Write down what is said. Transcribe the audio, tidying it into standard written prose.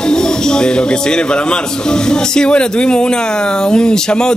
De lo que se viene para marzo. Sí, bueno, tuvimos un llamado.